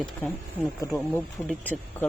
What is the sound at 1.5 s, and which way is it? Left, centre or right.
Speech, centre.